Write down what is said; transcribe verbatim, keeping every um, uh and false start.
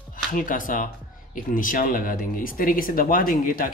हल्का सा एक निशान लगा देंगे, इस तरीके से दबा देंगे ताकि।